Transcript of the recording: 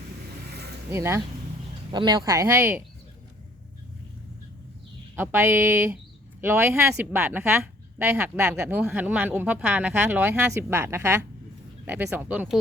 นี่นะ ป้าแมวขายให้ เอาไป150 บาทนะคะ ได้หักด่านกับหนุมานอมพระพานะคะ150 บาทนะคะ ได้ไปสองต้นคู่